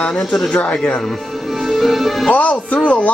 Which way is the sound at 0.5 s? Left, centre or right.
Left.